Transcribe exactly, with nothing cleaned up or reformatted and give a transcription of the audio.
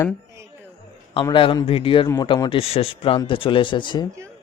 আমরা এখন ভিডিওর মোটামুটি শেষ প্রান্তে চলে এসেছি।